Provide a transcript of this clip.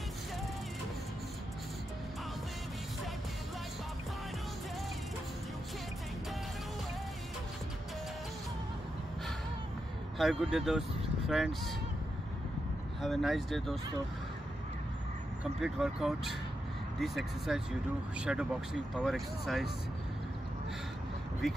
Have a good day, those friends. Have a nice day, dosto. Complete workout. This exercise you do, shadow boxing, power exercise. Weekly.